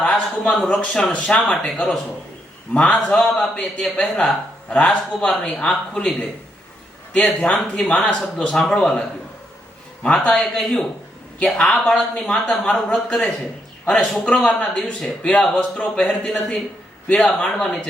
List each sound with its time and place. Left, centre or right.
0.0 s speech: centre
7.3 s speech: centre